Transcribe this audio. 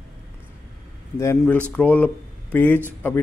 Then we'll scroll a page a bit.